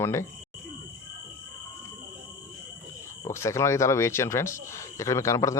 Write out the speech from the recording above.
ఒక సెకండ్ అయితే అలా వెయిట్ చేయండి ఫ్రెండ్స్. ఇక్కడ మీకు కనపడుతుంది.